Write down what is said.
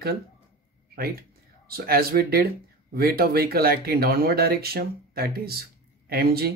Right? So as we did, weight of vehicle acting in downward direction, that is mg.